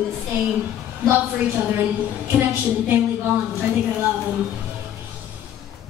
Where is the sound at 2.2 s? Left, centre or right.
Right.